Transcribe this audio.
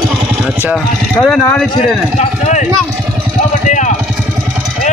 اچھا۔ کدے نہ نہیں چھڑے نے۔